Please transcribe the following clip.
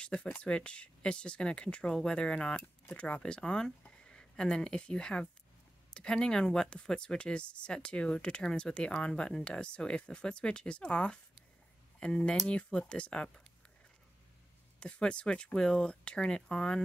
The Footswitch, it's just going to control whether or not the drop is on. And then if you have, depending on what the foot switch is set to, determines what the on button does. So if the foot switch is off and then you flip this up, the foot switch will turn it on.